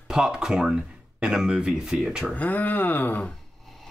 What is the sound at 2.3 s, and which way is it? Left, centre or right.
Speech, left.